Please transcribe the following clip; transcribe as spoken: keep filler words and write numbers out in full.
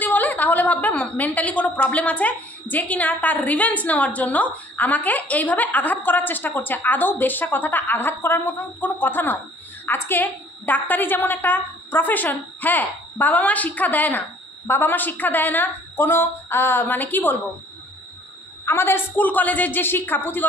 বলে তাহলে ভাববে মেন্টালি কোনো প্রবলেম আছে, যে কিনা তার রিভেঞ্জ নেওয়ার জন্য আমাকে এইভাবে আঘাত করার চেষ্টা করছে। আদৌ বেশ্যা কথাটা আঘাত করার মতন কোনো কথা নয়। আজকে ডাক্তারি যেমন একটা প্রফেশন, হ্যাঁ, বাবা মা শিক্ষা দেয় না, বাবা মা শিক্ষা দেয় না কোনো, মানে কি বলবো, আমাদের স্কুল কলেজের যে শিক্ষা পুঁথিগত।